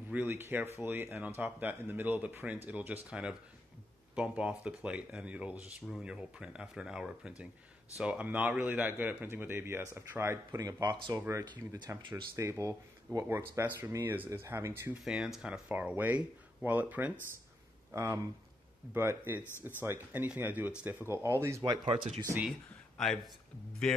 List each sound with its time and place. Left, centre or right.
0.1 s speech: right
10.9 s speech: right
11.9 s speech: right
13.4 s speech: right
15.0 s speech: centre
15.7 s speech: right
17.9 s speech: right
18.9 s speech: right
21.6 s speech: right
22.9 s speech: centre